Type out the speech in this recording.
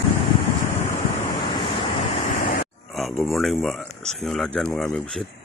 Good morning ba sa inyo lahat dyan mga mibsit.